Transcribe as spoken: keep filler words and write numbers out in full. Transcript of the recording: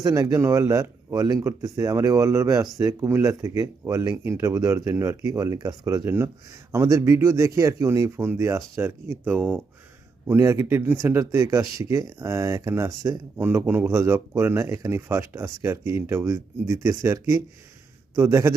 একজন welder welding করতেছে। আমার এই ওয়েল্ডার ভাই আসছে কুমিল্লা থেকে ওয়েল্ডিং ইন্টারভিউ দেওয়ার জন্য আর কি, ওয়েল্ডিং কাজ করার জন্য। আমাদের ভিডিও দেখে আর কি উনি ফোন দিয়ে আসছে আর কি। তো উনি আর কি ট্রেনিং সেন্টার থেকে কাজ শিখে এখানে আসছে, অন্য কোনো কোথাও জব করে না, এখানে ফার্স্ট আজকে আর কি ইন্টারভিউ দিতেছে আর কি। তো দেখা।